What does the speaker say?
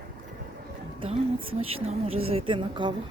Там от смачна, може зайти на каву.